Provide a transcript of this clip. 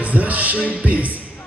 Зашибись.